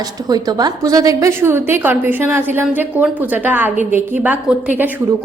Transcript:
হইতো বা। পূজা দেখবে শুরুতেই কনফিউশন আসিলাম যে কোন পূজাটা আগে দেখি বা কোত্থেকে শুরু।